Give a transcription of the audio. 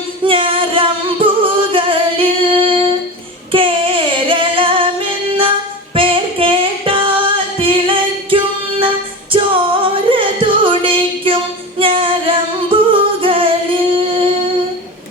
ഞരമ്പുകളിൽ. കേരളമെന്ന പേർ കേട്ടാൽ തിളയ്ക്കുന്ന ചോര തുടിക്കും ഞരമ്പുകളിൽ.